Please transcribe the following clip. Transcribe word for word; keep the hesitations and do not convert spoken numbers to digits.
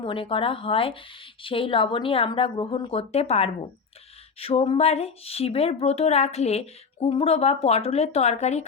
মনে করা হয়, সেই লবণই আমরা গ্রহণ করতে পারবো। সোমবার শিবের ব্রত রাখলে কুমড়ো বা পটলের তরকারি।